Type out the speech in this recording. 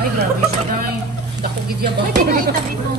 Ay, grabe siya, day. Dako gid ya ba? Pwede na itabi ko.